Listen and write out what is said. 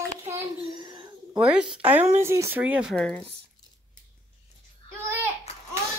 Candy. Where's... I only see three of hers. Do it.